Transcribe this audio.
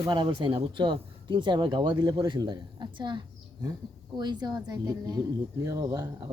বাড়াবার চাই না, বুঝছো? তিন চারবার গাওয়া দিলে পরে শুনবারে। আচ্ছা। হ্যাঁ। কই যাওয়া যায় তাহলে? মুখ নিয়ে বাবা। আবার।